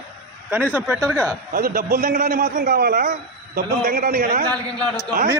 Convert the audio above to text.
కనీసం పెట్టరుగా. అది డబ్బులు దెంగడానికి మాత్రం కావాలా? డబ్బులు దెంగడానికేనా? మీరు.